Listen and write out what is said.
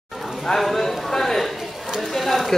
来，我们待会。